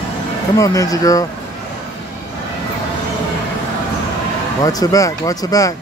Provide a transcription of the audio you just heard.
Come on, Ninja Girl. Watch the back, watch the back.